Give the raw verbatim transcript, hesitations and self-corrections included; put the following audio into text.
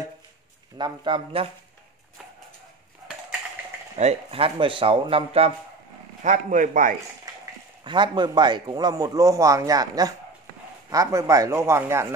năm trăm nhá. Đấy, H mười sáu năm trăm. H mười bảy, H mười bảy cũng là một lô hoàng nhạn nhá. H mười bảy lô hoàng nhạn.